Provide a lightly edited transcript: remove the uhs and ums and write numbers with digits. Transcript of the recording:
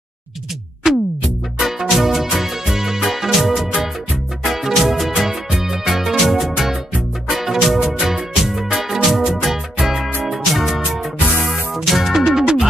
(no speech)